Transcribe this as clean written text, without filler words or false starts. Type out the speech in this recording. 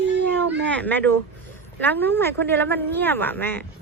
ยวแม่แม่ดู รักน้องใหม่คนเดียวแล้วมันเงียบอ่ะแม่